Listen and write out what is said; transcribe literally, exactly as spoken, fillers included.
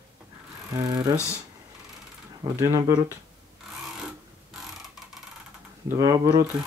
Раз. Один оборот. Два обороти.